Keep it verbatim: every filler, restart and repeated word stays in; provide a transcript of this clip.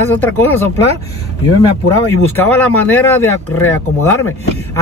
Hacer otra cosa, soplar. Yo me apuraba y buscaba la manera de reacomodarme.